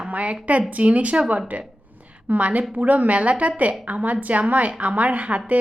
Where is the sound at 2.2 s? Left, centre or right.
Right.